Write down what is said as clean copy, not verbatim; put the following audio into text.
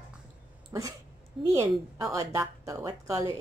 Hindi yan. Oo, duck to. What color